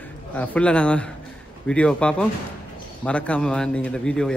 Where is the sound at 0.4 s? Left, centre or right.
Centre.